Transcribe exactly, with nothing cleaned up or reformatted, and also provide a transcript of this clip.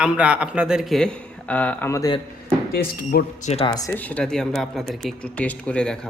আমরা আপনাদেরকে আমাদের টেস্ট বোর্ড যেটা আছে সেটা দিয়ে আমরা আপনাদেরকে একটু টেস্ট করে দেখাবো।